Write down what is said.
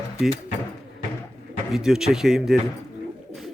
Bir video çekeyim dedim.